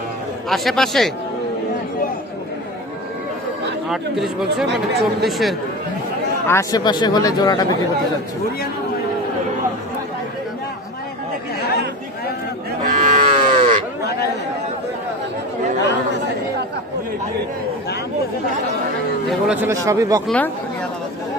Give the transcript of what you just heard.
আশেপাশে 38 বলছে, মানে 40-এর আশেপাশে হলে জোড়াটা বিক্রি করতে চাচ্ছে। এগুলো ছিল সবই বকনা।